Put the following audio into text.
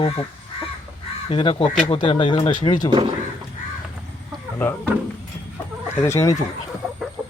സോപ്പും ഇതിനെ കൊത്തി കൊത്തി കണ്ട ഇത് കണ്ട ക്ഷീണിച്ചു പോയി. കണ്ടോ, ഇത് ക്ഷീണിച്ചു പോയി.